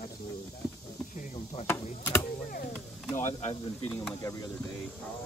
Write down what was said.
Absolutely. Feeding them twice a week, probably? No, I've been feeding them like every other day.